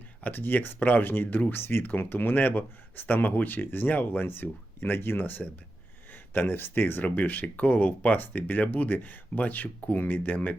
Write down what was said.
А тоді, як справжній друг свідком тому небо, з тамагочі зняв ланцюг і надів на себе. Та не встиг, зробивши коло, впасти біля буди, бачу, кум іде.